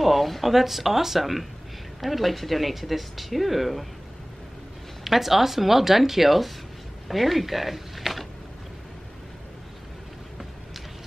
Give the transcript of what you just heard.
Oh, that's awesome. I would like to donate to this too. That's awesome. Well done, Kiehl's. Very good.